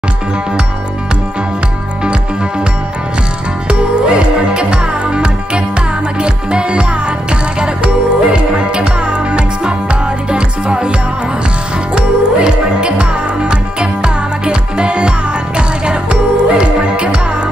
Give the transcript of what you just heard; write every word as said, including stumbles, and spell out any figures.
Ooh, ma che va, ma che va, ma che bella, gotta get a ooh, ma che va, makes my body dance for ya. Ooh, ma che va, ma che va, ma che bella, gotta get a ooh, ma che va.